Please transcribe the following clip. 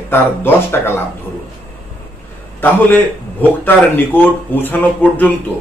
তার 10 টাকা লাভ ধরুন। তাহলে ভোক্তার নিকট পৌঁছানো পর্যন্ত